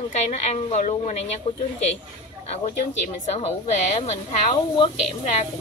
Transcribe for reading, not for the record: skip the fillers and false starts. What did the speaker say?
Cây nó ăn vào luôn rồi này nha cô chú anh chị. Cô chú anh chị mình sở hữu về mình tháo quớt kẽm ra cũng.